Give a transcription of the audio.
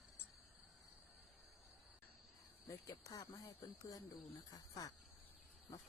เดี๋ยวเก็บภาพมาให้เพื่อนๆดูนะคะ ฝาก มา